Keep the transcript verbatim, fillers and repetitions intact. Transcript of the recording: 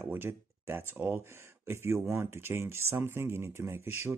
Widget. That's all. If you want to change something, you need to make sure.